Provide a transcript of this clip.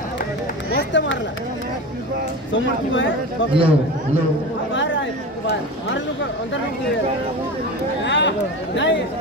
मस्त मारला. समोर तू आहे. Hello hello. बाहेर आहे, बाहेर मारू नको, अंदर नको. नाही.